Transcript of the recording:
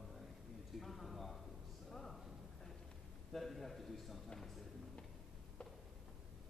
In two different octaves. So Oh, okay. That you have to do sometimes to save money.